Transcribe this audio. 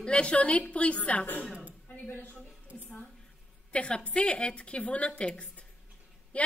לשונית פריסה. אני בלשונית פריסה. תחפשי את כיוון הטקסט.